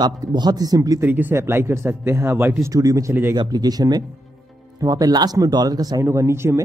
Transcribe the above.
आप बहुत ही सिंपली तरीके से अप्लाई कर सकते हैं। YT studio में चले जाएगा एप्लीकेशन में, वहाँ पे लास्ट में डॉलर का साइन होगा नीचे में।